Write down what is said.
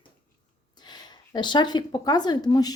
Шарфік показую, тому що.